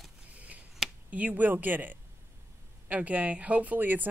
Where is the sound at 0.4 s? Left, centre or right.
Right.